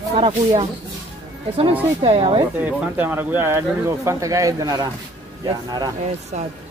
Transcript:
Maracuyá. Eso no existe allá, ¿ves? Este Fanta de maracuyá, es el único Fanta que hay es de naranja. Ya, naranja. Exacto.